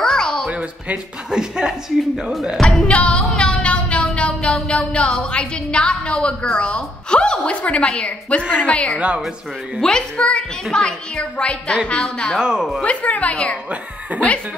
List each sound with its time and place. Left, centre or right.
0.0 s a sound: centre
0.5 s speech: right
1.3 s speech: centre
2.6 s music: left
4.6 s a woman's voice: left
9.8 s a woman's voice: centre
12.4 s speech: centre
12.8 s a woman's voice: left